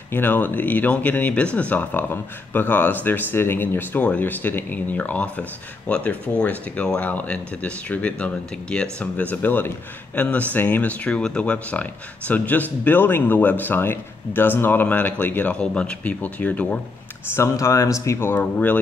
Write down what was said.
You don't get any business off of them because they're sitting in your store, they're sitting in your office. What they're for is to go out and to distribute them and to get some visibility. And the same is true with the website. So just building the website doesn't automatically get a whole bunch of people to your door. Sometimes people are really